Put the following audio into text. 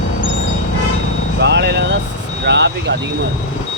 காலையில் தான் டிராஃபிக் அதிகமாக இருக்கும்.